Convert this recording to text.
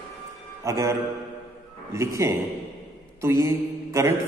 अगर लिखें तो ये करंट।